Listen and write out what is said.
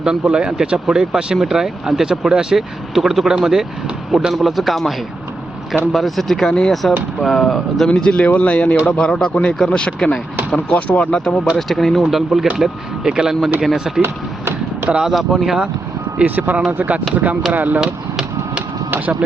उड्डाणपूल आहे आणि त्याच्या पुढे एक 500 मीटर आहे आणि त्याच्या पुढे असे तुकड्या तुकड्यामध्ये उड्डाणपुलाचं काम आहे. कारण बऱ्याचशा ठिकाणी असं जमिनीची लेवल नाही आणि एवढा भराव टाकून हे करणं शक्य नाही, कारण कॉस्ट वाढणार. त्यामुळे बऱ्याच ठिकाणी यांनी उड्डाणपूल घेतलेत एका लाईनमध्ये घेण्यासाठी. तर आज आपण ह्या AC फराणाचं काचेचं काम करायला आलो आहोत. अशा आपल्या.